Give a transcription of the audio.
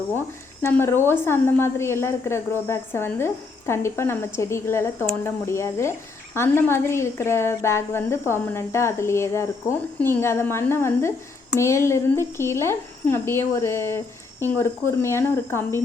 நம்ம ரோஸ் அந்த மாதிரி எல்லாம் இருக்கிற க்ரோ பேக்ஸை வந்து கண்டிப்பாக நம்ம செடிகளெல்லாம் தோண்ட முடியாது. அந்த மாதிரி இருக்கிற பேக் வந்து பர்மனெண்ட்டாக அதுலேயே தான் இருக்கும். நீங்கள் அந்த மண்ணை வந்து மேலிருந்து கீழே அப்படியே ஒரு நீங்கள் ஒரு கூர்மையான ஒரு கம்பி.